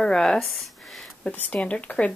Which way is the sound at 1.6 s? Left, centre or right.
Left.